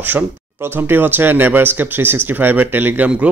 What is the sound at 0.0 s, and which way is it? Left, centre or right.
Speech, right.